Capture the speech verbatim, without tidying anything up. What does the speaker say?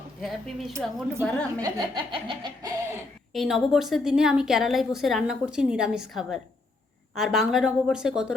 Happy Vishu. അങ്ങോട്ട് പറ അമ്മയ്ക്ക്. এই নববর্ষের দিনে আমি কেরালায় বসে রান্না করছি নিরামিষ খাবার। আর বাংলা নববর্ষে কত।